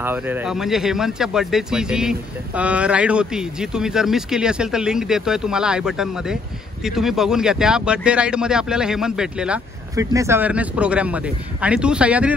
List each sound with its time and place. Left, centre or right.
0.0 s speech: centre